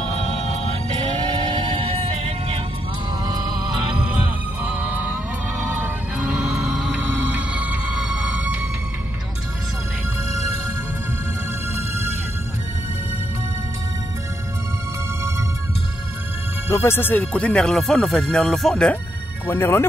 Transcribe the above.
Dans 300 mètres, tournez à droite. Donc, en fait, ça, c'est le côté néerlandophone, en fait, néerlandophone, hein? Comment néerlandais?